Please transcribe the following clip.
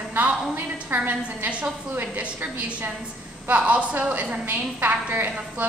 Not only determines initial fluid distributions, but also is a main factor in the flow.